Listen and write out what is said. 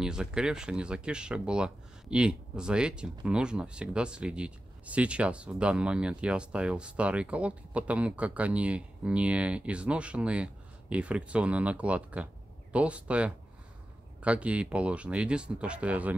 Не закоревшая, не закисшая была. И за этим нужно всегда следить. Сейчас, в данный момент, я оставил старые колодки, потому как они не изношенные и фрикционная накладка толстая, как ей положено. Единственное, то, что я